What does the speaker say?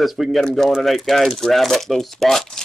If we can get them going tonight, guys, grab up those spots.